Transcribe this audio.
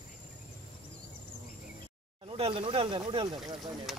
উঠে দেন, উঠে দেন, উঠে দেন।